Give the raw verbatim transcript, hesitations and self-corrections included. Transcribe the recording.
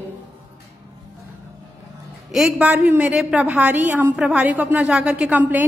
एक बार भी मेरे प्रभारी, हम प्रभारी को अपना जाकर के कंप्लेन।